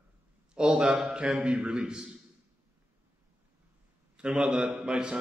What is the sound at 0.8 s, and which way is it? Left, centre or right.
A man's voice, centre.